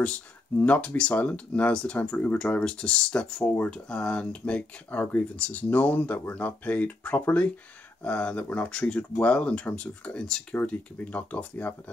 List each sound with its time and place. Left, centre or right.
0.6 s speech: centre